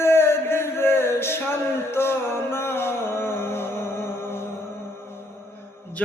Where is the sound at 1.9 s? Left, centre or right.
Left.